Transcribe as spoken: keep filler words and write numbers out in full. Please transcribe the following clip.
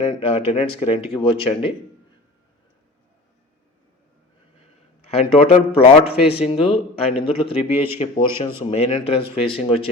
టెనెంట్స్కి రెంట్కి ఇవ్వచ్చండి. And total plot facing and ఇందులో three B H K portions main entrance facing వచ్చి.